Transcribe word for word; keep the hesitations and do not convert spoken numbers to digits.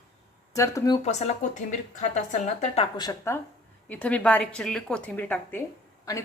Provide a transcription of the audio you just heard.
जर तुम्ही उपवासाला कोथिंबीर खात असाल ना तर टाकू शकता. इथं मी बारीक चिरलेली कोथिंबीर टाकते. आणि